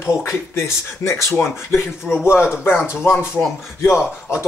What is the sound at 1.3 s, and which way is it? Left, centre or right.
Speech, left.